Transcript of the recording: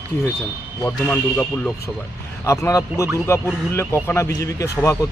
হয়েছেন বর্ধমান দুর্গাপুর লোকসভায়। আপনারা পুরো দুর্গাপুর ঘুরলে কখনো বিজেপিকে সভা করতে।